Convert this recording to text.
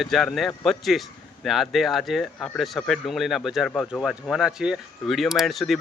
2025 ને આજે આપણે સફેદ ડુંગળીના બજાર ભાવ જોવા જવાના છીએ. વિડીયોમાં એન્ડ સુધી.